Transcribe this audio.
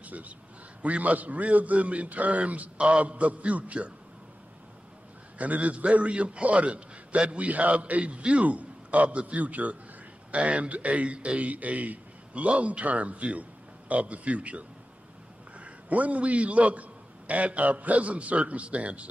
We must rear them in terms of the future. And it is very important that we have a view of the future and a long-term view of the future. When we look at our present circumstances,